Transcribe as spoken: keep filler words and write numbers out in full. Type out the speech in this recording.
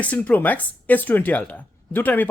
Sixteen Pro Max, S twenty Ultra দুটো আমি।